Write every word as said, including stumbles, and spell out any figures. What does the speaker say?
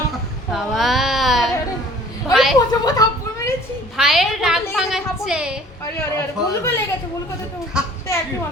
বাবা, ভাই থাপ্পড় মেরেছি। ভাইয়ের রাগ ভাঙাচ্ছে। আরে আরে আরে, ভুল করে লেগেছে, ভুল করে তো। একটু।